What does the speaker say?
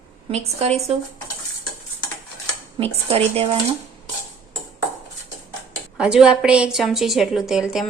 Mix કરીશું. Mix કરી દેવાનું. હજુ આપણે 1 ચમચી જેટલું તેલ તેમાં.